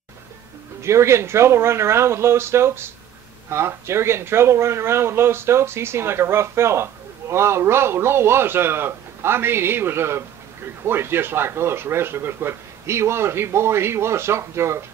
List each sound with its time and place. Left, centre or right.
0.8 s speech: right